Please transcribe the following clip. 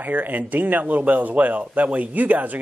Here and ding that little bell as well. That way you guys are